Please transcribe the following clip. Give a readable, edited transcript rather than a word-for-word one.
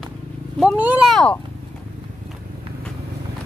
บ่มีแล้ว